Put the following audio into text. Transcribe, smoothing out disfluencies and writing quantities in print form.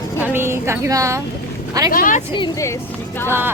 আমি, কাকিমা, আরেকজন আছে।